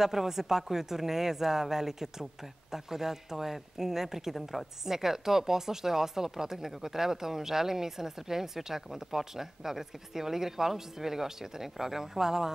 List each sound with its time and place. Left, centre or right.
0.0 s speech: centre
4.4 s a woman's voice: centre
4.8 s speech: centre